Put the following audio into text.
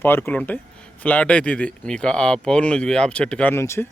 పార్కులు ఉంటాయి. ఫ్లాట్ అయితే ఇది మీకు ఆ పౌలు యాప చెట్టు కాడ నుంచి.